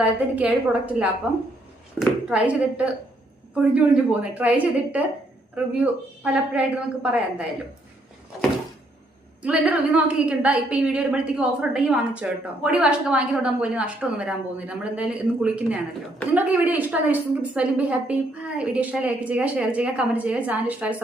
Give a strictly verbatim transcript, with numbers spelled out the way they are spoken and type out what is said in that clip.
അതായത് എനിക്ക് ഏഴ് പ്രൊഡക്റ്റ് ഇല്ല. അപ്പം ട്രൈ ചെയ്തിട്ട് പൊഴിഞ്ഞു പൊഴിഞ്ഞു പോകുന്നത്. ട്രൈ ചെയ്തിട്ട് റിവ്യൂ പലപ്പോഴായിട്ട് നമുക്ക് പറയാം. എന്തായാലും നിങ്ങൾ എന്റെ റിവ്യൂ നോക്കി നിൽക്കണ്ട. ഇപ്പൊ ഈ വീഡിയോ വരുമ്പോഴത്തേക്ക് ഓഫർ ഉണ്ടെങ്കിൽ വാങ്ങിച്ചോ കേട്ടോ. ബോഡി വാഷൊക്കെ വാങ്ങിക്കുന്നതുകൊണ്ട് നമുക്ക് വലിയ നഷ്ടമൊന്നും വരാൻ പോകുന്നില്ല. നമ്മൾ എന്തായാലും ഇന്ന് കുളിക്കുന്നതാണല്ലോ. നിങ്ങൾക്ക് ഈ വീഡിയോ ഇഷ്ടമായി, be happy. Bye. Video ഇഷ്ടമായി ലൈക്ക് ചെയ്യുക, ഷെയർ ചെയ്യുക, കമന്റ് ചെയ്യുക. ചാനൽ ഇഷ്ടമായി.